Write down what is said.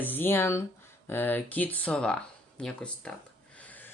Зіан, Кіт Сова. Якось так.